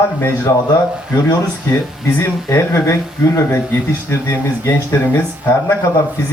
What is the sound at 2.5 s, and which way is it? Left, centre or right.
Speech, left.